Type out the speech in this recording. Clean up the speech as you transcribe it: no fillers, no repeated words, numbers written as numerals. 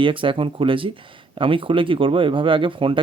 এখন খুলেছি। আমি খুলে কি করব, এভাবে আগে ফোনটা।